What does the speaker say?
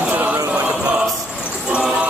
Into the road like a bus.